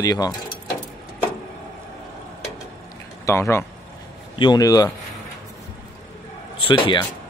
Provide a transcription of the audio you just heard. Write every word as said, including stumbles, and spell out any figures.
地方挡上，用这个磁铁。